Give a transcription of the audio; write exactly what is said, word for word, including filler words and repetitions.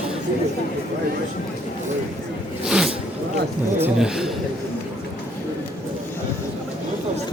Evet, yine.